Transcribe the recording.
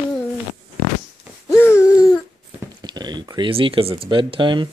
Are you crazy because it's bedtime?